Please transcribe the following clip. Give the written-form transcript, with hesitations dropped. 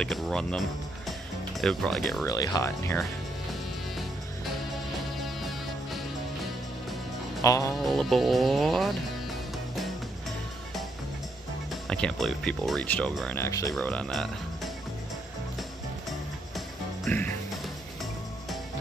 They could run them. It would probably get really hot in here. All aboard. I can't believe people reached over and actually rode on that.